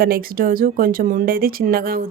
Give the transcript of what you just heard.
Next రోజు కొంచెం ఉండేది చిన్నగా.